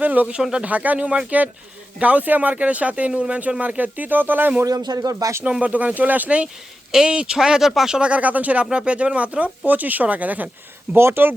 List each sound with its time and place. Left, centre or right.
0.0 s speech: right
5.5 s speech: right
10.9 s speech: right